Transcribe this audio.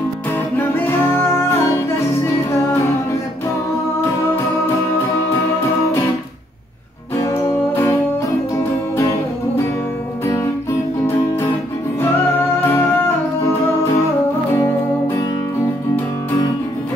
نہ میا تشدا میں پو۔